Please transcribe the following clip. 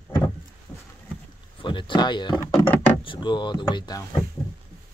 for the tire to go all the way down.